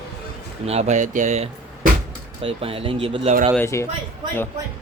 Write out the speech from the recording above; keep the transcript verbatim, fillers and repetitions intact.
અને આ ભાઈ અત્યારે ભાઈ પાસે લેંગી બદલાવરાવે છે. જો.